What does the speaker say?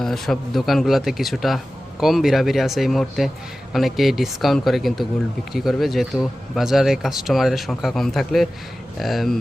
সব দোকানগুলোতে কিছুটা কম ভিড়াভিড়ি আছে এই মুহূর্তে। অনেকেই ডিসকাউন্ট করে কিন্তু গোল্ড বিক্রি করবে, যেহেতু বাজারে কাস্টমারের সংখ্যা কম থাকলে।